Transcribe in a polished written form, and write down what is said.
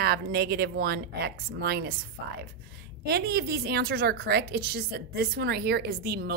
Have negative 1x minus 5. Any of these answers are correct. It's just that this one right here is the most.